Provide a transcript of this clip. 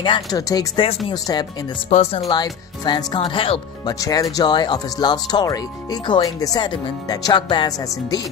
Actor takes this new step in his personal life, fans can't help but share the joy of his love story, echoing the sentiment that Chuck Bass has indeed